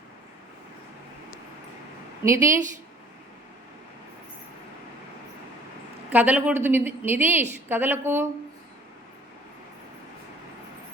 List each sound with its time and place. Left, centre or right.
2.2 s a woman's voice: centre
6.1 s a woman's voice: centre